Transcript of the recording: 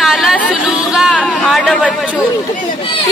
చాలా సులువుగా ఆడవచ్చు.